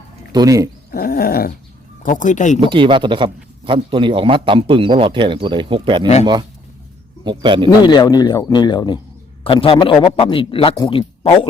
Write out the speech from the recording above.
ตัวนี้ เออเขาเคยได้ เมื่อกี้ว่าตัวใดครับคันตัวนี้ออกมาต่ำปึ้งบ่รอดแท้เนี่ยตัวใด68นี่แม่นบ่68นี่ นี่แล้ว นี่แล้ว นี่แล้ว นี่คันถ้ามันออกมาปั๊บนี่หลักหกนี่เป๊ะ